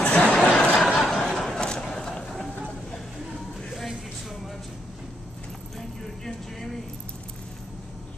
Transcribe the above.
Thank you so much. Thank you again, Jamie.